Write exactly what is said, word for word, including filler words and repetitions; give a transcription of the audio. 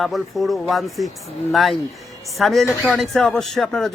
Double four one six nine. Samia ইলেকট্রনিক্সে অবশ্যই আপনারা।